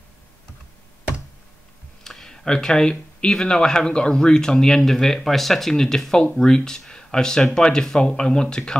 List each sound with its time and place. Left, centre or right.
2.0 s speech: centre